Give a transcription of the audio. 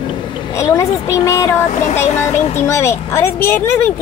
El lunes es primero, 31 es 29. Ahora es viernes.